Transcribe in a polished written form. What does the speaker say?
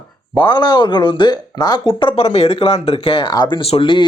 பாலா அவர்கள் வந்து நான் குற்றப்பரம்பை எடுக்கலான் இருக்கேன் அப்படின்னு சொல்லி.